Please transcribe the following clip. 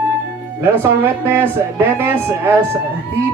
Let us all witness Dennis as he